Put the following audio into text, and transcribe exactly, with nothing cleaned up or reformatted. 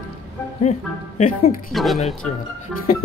귀 핥지 마.